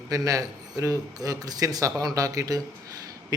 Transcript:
പിന്നെ ഒരു ക്രിസ്ത്യൻ സഭ ഉണ്ടാക്കിയിട്ട്.